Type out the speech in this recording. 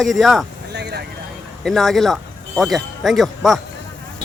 ಆಗಿದೆಯಾ? ಇನ್ನೂ ಆಗಿಲ್ಲ. Okay, thank you. ಬಾ.